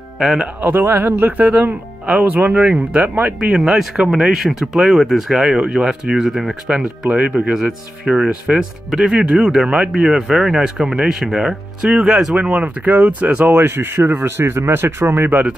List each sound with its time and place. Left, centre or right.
0.6 s speech: right
3.0 s speech: right
3.5 s speech: centre
5.5 s speech: centre
7.1 s speech: right
12.4 s speech: right
13.5 s speech: right
15.0 s speech: right